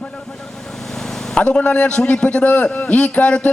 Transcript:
അതുകൊണ്ടാണ് ഞാൻ സൂചിപ്പിച്ചത്, ഈ കാര്യത്തിൽ.